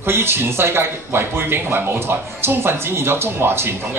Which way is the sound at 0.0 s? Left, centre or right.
Right.